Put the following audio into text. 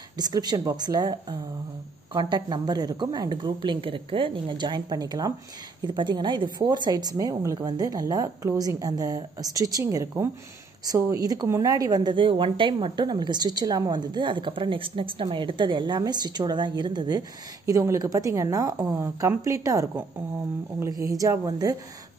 Description பாக்ஸில் contact number இருக்கும் and group link இருக்குது, நீங்கள் ஜாயின் பண்ணிக்கலாம். இது பார்த்திங்கன்னா இது 4 சைட்ஸுமே உங்களுக்கு வந்து நல்லா க்ளோசிங் அந்த ஸ்டிச்சிங் இருக்கும். ஸோ இதுக்கு முன்னாடி வந்தது ஒன் டைம் மட்டும் நம்மளுக்கு ஸ்டிச் இல்லாமல் வந்தது. அதுக்கப்புறம் நெக்ஸ்ட் நம்ம எடுத்தது எல்லாமே ஸ்டிச்சோடு தான் இருந்தது. இது உங்களுக்கு பார்த்திங்கன்னா கம்ப்ளீட்டாக இருக்கும். உங்களுக்கு ஹிஜாப் வந்து